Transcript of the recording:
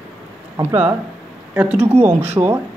আমরা এতটুকু অংশ।